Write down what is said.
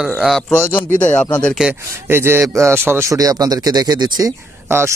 প্রয়োজন বিদায় আপনাদেরকে এই যে সরাসরি আপনাদেরকে দেখে দিচ্ছি।